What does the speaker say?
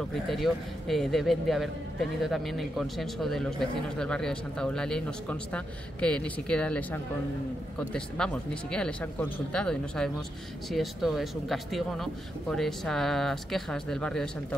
Criterio deben de haber tenido también el consenso de los vecinos del barrio de Santa Eulalia y nos consta que ni siquiera les han ni siquiera les han consultado y no sabemos si esto es un castigo o no por esas quejas del barrio de Santa.